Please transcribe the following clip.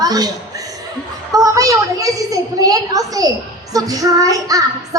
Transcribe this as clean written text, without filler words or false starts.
ตัวไม่อยู่เดี๋ยวยินเสียงกรี๊ดเอาสิ สุดท้ายอ่ะ